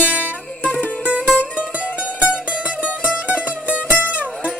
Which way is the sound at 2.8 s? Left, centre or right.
Right.